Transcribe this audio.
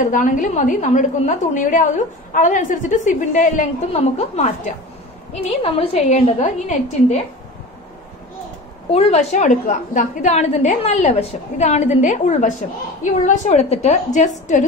ചെറുതാണെങ്കിലും മതി. നമ്മളെടുക്കുന്ന തുണിയുടെ ആ ഒരു അളവനുസരിച്ചിട്ട് സിബിന്റെ ലെങ്ത്തും നമുക്ക് മാറ്റാം. ഇനി നമ്മൾ ചെയ്യേണ്ടത് ഈ നെറ്റിന്റെ ഉൾവശം എടുക്കുക. ഇതാണ് ഇതിന്റെ നല്ല വശം, ഇതാണ് ഇതിന്റെ ഉൾവശം. ഈ ഉൾവശം എടുത്തിട്ട് ജസ്റ്റ് ഒരു